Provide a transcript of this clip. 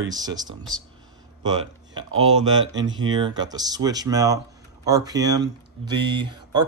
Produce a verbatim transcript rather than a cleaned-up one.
Systems. But yeah, all of that in here. Got the switch mount, R P M. The R